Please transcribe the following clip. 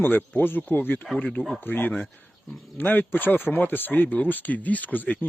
Позику від уряду України, навіть почали формувати своє білоруське військо з етнічних.